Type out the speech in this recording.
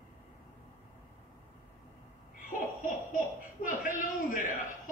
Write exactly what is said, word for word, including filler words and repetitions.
Ho, ho, ho. Well, hello there.